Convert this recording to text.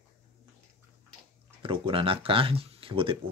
Procurando a carne, que eu botei por